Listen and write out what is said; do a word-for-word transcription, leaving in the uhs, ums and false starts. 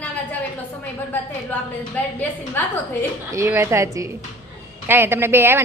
બનાવવા જાવ એટલો સમય બરબાદ થાય, એટલો આપણે બે- બેસીને વાતો થઈ. એ વાત સાચી. કાંઈ તમને બે આવ્યા.